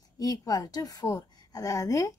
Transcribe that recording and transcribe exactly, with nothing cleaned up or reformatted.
equal to four. அதாவது.